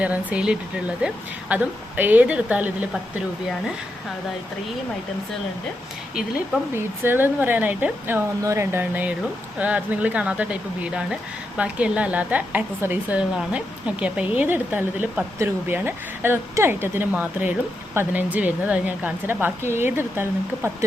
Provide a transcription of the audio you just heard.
Clearance sale ഇട്ടിട്ടുള്ളത്. അതും ഏതെടുത്താലും ഇതിൽ 10 രൂപയാണ്. അതാ ഇത്രയും ഐറ്റംസുകളുണ്ട്. ഇതിലിപ്പം ബീഡ്സുകൾ എന്ന് പറയാനായിട്ട് ഒന്നോ രണ്ടോ എണ്ണേ ഉള്ളൂ. അത് നിങ്ങൾ കാണാത്ത ടൈപ്പ് ബീഡാണ്. ബാക്കിയെല്ലാം അല്ലാത്ത ആക്സസറീസുകളാണ്. ഓക്കെ, അപ്പോൾ ഏതെടുത്താലും ഇതിൽ 10 രൂപയാണ്. അത് ഒറ്റ ഐറ്റത്തിന് മാത്രമേ ഉള്ളൂ 15 വരുന്നത്. അത് ഞാൻ കാണിച്ചുതരാം. ബാക്കി ഏതെടുത്താലും നിങ്ങൾക്ക് 10.